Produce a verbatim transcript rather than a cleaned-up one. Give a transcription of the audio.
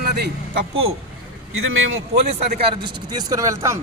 అన్నది తప్పు. ఇది మేము పోలీస్ అధికారి దృష్టికి తీసుకుని వెళ్తాం.